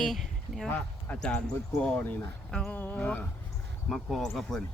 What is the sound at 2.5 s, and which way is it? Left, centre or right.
Speech, centre.